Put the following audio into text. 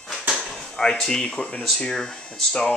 IT equipment is here installed.